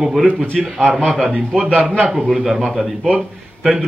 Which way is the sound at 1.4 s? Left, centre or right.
Centre.